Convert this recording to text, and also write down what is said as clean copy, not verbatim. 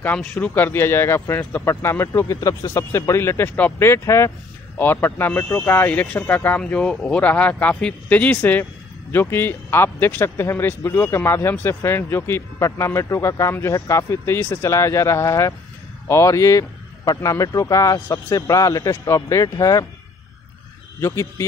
काम शुरू कर दिया जाएगा फ्रेंड्स। तो पटना मेट्रो की तरफ से सबसे बड़ी लेटेस्ट अपडेट है और पटना मेट्रो का इरेक्शन का काम जो हो रहा है काफ़ी तेज़ी से, जो कि आप देख सकते हैं मेरे इस वीडियो के माध्यम से फ्रेंड्स, जो कि पटना मेट्रो का काम जो है काफ़ी तेज़ी से चलाया जा रहा है। और ये पटना मेट्रो का सबसे बड़ा लेटेस्ट अपडेट है जो कि।